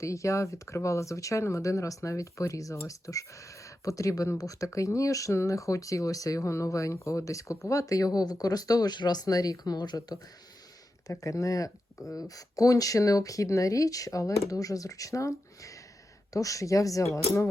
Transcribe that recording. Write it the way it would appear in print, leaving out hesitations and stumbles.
І я відкривала звичайним, один раз навіть порізалась. Тож потрібен був такий ніж, не хотілося його новенького десь купувати. Його використовуєш раз на рік, може, то таке не конче необхідна річ, але дуже зручна. Тож я взяла. Знову.